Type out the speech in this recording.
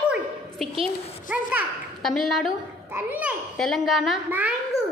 Sikkim, Tamil Nadu, Telangana.